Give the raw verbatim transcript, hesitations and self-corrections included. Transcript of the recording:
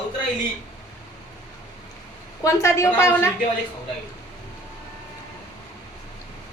खाऊच राहिली. कोणचा देव पावला? शिर्डीवाले खाऊ राहिले.